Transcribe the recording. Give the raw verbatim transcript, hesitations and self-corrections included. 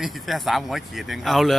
มีแค่สามหัวขีดเองครับ เอาเหรอ